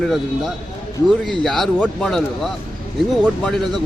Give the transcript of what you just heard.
ಇರೋದ್ರಿಂದ ಇವ್ರಿಗೆ ಯಾರು ವೋಟ್ ಮಾಡಲ್ವ, ಹೆಂಗೂ ವೋಟ್ ಮಾಡಿಲ್ಲ ಅಂತ.